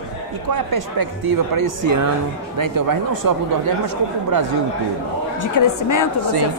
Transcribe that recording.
E qual é a perspectiva para esse ano da Intelbras, não só para o Nordeste, mas como para o Brasil todo? De crescimento, você Sim.